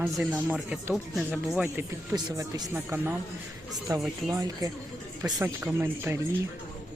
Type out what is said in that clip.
Магазина Маркетопт. Не забувайте підписуватись на канал, ставити лайки, писати коментарі.